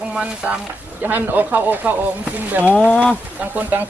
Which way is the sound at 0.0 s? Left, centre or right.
Centre.